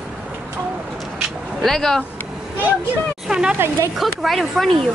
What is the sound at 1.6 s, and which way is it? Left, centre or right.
Speech, centre.